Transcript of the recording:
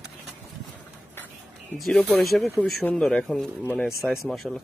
Zero পর হিসেবে খুবই সুন্দর এখন, মানে সাইজ মাশাআল্লাহ।